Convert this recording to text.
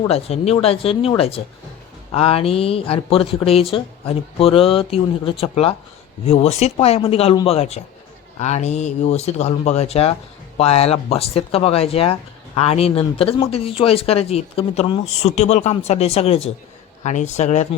निवडायचं, निवडायचं, निवडायचं आणि आणि परत इकडे यायचं आणि परत येऊन इकडे चपला व्यवस्थित पायामध्ये घालून बघायच्या आणि व्यवस्थित घालून बघायच्या, पायाला बसतात का बघायच्या आणि नंतरच मग त्याची चॉईस करायची. इतकं मित्रांनो सुटेबल काम चाललं आहे सगळ्याचं आणि सगळ्यात.